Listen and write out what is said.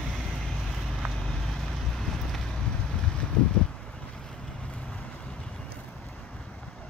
(no speech)